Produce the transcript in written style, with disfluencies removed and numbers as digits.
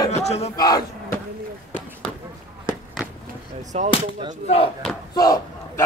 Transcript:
Açalım. Sağ solda açalım. Sol.